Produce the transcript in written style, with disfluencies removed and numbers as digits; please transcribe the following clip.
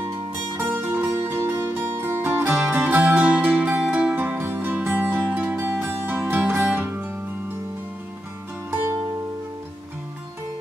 (no speech)